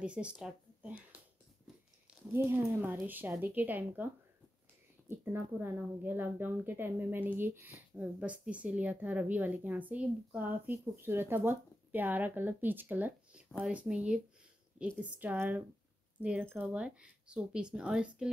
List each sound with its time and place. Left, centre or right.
0.0 s speech: right
1.7 s biting: centre
2.4 s speech: right
2.7 s speech: right
5.2 s speech: right
8.2 s speech: right
13.6 s speech: right
15.0 s speech: right
16.7 s speech: centre